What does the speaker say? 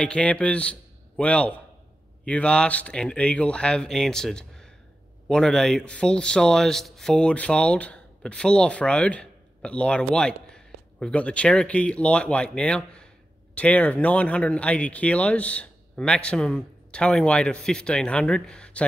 Campers, well, you've asked and Eagle have answered. Wanted a full-sized forward fold, but full off-road, but lighter weight. We've got the Cherokee lightweight now, tare of 980 kilos, a maximum towing weight of 1500. So